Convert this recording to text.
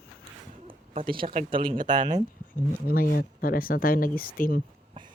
Pati siya kagkaling-etanen. Mayat, parehas na tayo nag-steam.